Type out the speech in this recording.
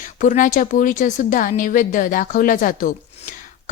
पुरणाच्या पोळीचा सुद्धा नैवेद्य दाखवला जातो.